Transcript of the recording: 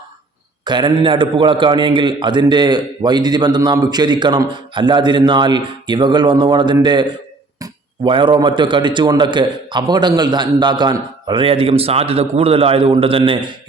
കരണ്ടിന്റെ അടുപ്പുകളൊക്കെ ആണെങ്കിൽ അതിന്റെ വൈദ്യുതി ബന്ധം നാം വിച്ഛേദിക്കണം. അല്ലാതിരുന്നാൽ ഇവകൾ വന്നുകൊണ്ട് അതിന്റെ വയറോ മറ്റോ കടിച്ചുകൊണ്ടൊക്കെ അപകടങ്ങൾ ഉണ്ടാക്കാൻ വളരെയധികം സാധ്യത കൂടുതലായതുകൊണ്ട് തന്നെ.